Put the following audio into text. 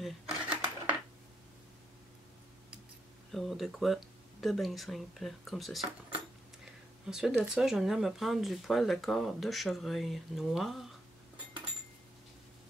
Alors de quoi de bien simple, comme ceci. Ensuite de ça, je vais venir me prendre du poil de corps de chevreuil noir.